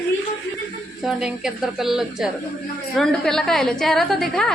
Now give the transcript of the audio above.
చూడండి, ఇంకిద్దరు పిల్లలు వచ్చారు. రెండు పిల్లకాయలు. చేరతో దిగా.